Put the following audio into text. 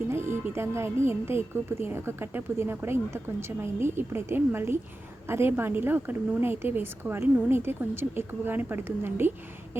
ఈ విధంగా అయింది. ఎంత ఎక్కువ పుదీనా, ఒక కట్ట పుదీనా కూడా ఇంత కొంచెం అయింది. ఇప్పుడైతే మళ్ళీ అదే బాండిలో ఒక నూనె అయితే వేసుకోవాలి. నూనె అయితే కొంచెం ఎక్కువగానే పడుతుందండి.